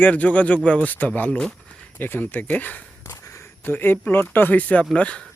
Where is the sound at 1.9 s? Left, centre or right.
Left.